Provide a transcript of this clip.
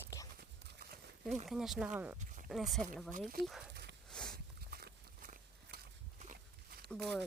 Він, звісно, не сильно великий. Бо